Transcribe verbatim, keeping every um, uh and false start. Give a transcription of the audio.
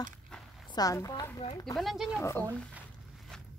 Saan? Di ba nandyan yung phone?